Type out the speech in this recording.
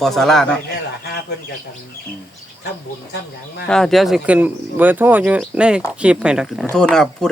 ก่อศาลาเนาะ แน่ล่ะห้าเพิ่นจะกันทำบุญทำหยังมา ค่ะเดี๋ยวสิขึ้นเบอร์โทรอยู่ในคลิปให้ดอก ขึ้นมาโทษนะครับผู้